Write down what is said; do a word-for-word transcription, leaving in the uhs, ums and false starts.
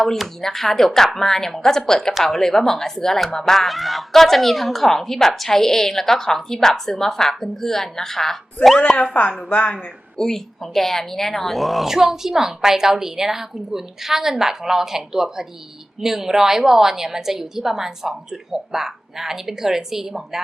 หลีนะคะ เดี๋ยวกลับมาเนี่ยหมองก็จะเปิดกระเป๋าเลยว่าหมองอะซื้ออะไรมาบ้างเนาะก็จะมีทั้งของที่แบบใช้เองแล้วก็ของที่แบบซื้อมาฝากเพื่อนๆนะคะ ซื้ออะไรมาฝากหนูบ้างเนี่ย อุ้ยของแกมีแน่นอน ช่วงที่หม่องไปเกาหลีเนี่ยนะคะ คุณคุณค่าเงินบาทของเราแข็งตัวพอดี ร้อย วอนเนี่ยมันจะอยู่ที่ประมาณ สองจุดหก บาทนะอันนี้เป็น currency ที่หม่องได้